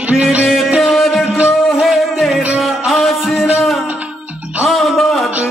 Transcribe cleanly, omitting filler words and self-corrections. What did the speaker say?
मेरे प्यार को है तेरा आसरा, आबाद।